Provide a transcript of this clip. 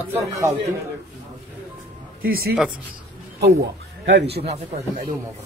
الترك خاوتي tissu قوة. هذه شوف نعطيك واحد المعلومة.